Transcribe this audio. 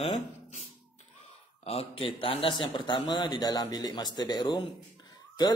Okey, tandas yang pertama di dalam bilik master bedroom.